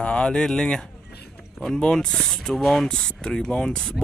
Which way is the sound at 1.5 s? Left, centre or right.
Centre.